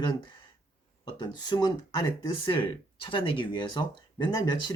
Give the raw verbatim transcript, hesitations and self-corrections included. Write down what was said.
어떤 숨은 안의 뜻을 찾아내기 위해서 맨날 며칠.